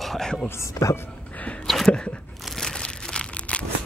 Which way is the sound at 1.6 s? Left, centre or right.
Centre.